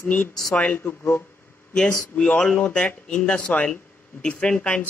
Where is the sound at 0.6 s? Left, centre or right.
Left.